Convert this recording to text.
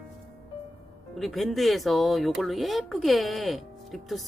우리 밴드에서 요걸로 예쁘게 립토스.